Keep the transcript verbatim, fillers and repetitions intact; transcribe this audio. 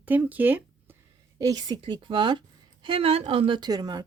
Ettim ki eksiklik var. Hemen anlatıyorum arkadaşlar.